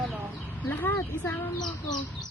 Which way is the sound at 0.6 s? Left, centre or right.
Left.